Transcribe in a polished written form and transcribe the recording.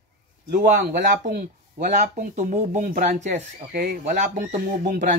Luwang, wala pong tumubong branches, okay? Wala pong tumubong branches.